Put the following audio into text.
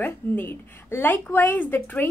Need. Likewise, the train